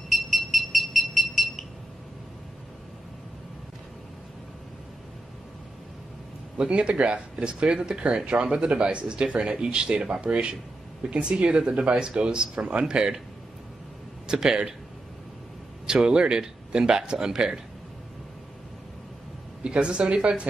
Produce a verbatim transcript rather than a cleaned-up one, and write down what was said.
Looking at the graph, it is clear that the current drawn by the device is different at each state of operation. We can see here that the device goes from unpaired to paired to alerted, then back to unpaired. Because the seventy-five ten